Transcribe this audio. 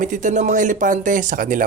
Ito ng mga elepante sa kanilang